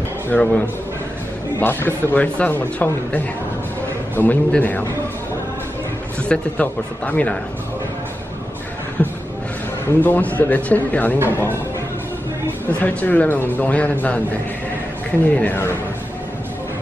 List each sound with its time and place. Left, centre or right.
0.3 s speech: centre
1.6 s speech: left
6.2 s speech: centre
10.0 s speech: left
15.2 s speech: centre